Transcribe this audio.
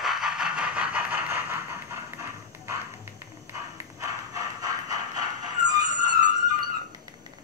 (no speech)